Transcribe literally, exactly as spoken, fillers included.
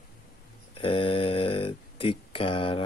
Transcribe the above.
eh, tiga.